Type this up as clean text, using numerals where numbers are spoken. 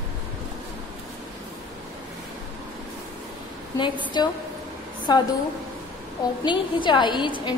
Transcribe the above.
Next, Sadhu opening his eyes and